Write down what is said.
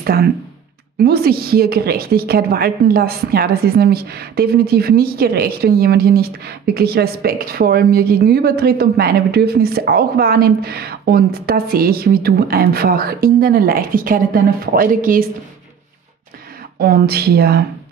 Dann muss ich hier Gerechtigkeit walten lassen. Ja, das ist nämlich definitiv nicht gerecht, wenn jemand hier nicht wirklich respektvoll mir gegenübertritt und meine Bedürfnisse auch wahrnimmt. Und da sehe ich, wie du einfach in deine Leichtigkeit, in deine Freude gehst und hier